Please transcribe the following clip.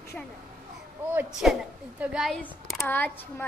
Channel. ओ channel. तो guys आज हमारे।